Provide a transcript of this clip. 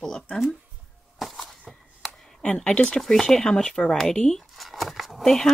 Of them. And I just appreciate how much variety they have.